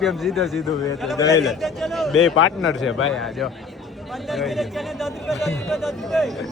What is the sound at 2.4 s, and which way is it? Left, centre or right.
Speech, left.